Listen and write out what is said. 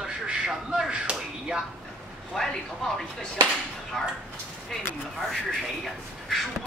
是什么水呀？怀里头抱着一个小女孩，这女孩是谁呀？书。